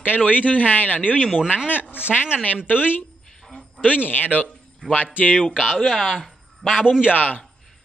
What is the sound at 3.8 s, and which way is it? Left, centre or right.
Speech, left.